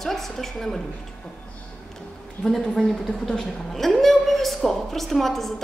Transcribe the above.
Це те, що вони малюють. Вони повинні бути художниками. Не обов'язково, просто мати.